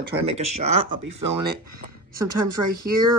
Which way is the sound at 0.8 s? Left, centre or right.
Right.